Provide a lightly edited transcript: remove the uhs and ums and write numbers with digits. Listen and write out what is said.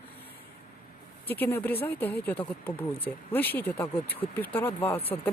Тільки не обрізайте геть отак от по бруньці. Лишіть отак от хоч 1,5-2 см.